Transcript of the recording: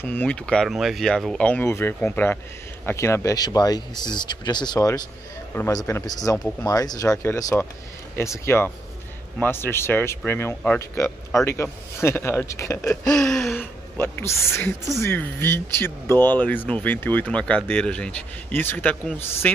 Muito caro, não é viável, ao meu ver, comprar aqui na Best Buy esses tipos de acessórios. Vale mais a pena pesquisar um pouco mais, já que olha só, essa aqui, ó, Master Series Premium Artica, Artica, Artica, 420 dólares 98 uma cadeira, gente. Isso que tá com